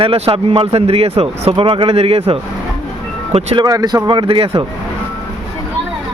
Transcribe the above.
చెన్నైలో shopping malls అని తిరిగేసావు, super market అని తిరిగేసావు, కొచ్చిలో కూడా అన్ని సూపర్ మార్కెట్ తిరిగేసావు.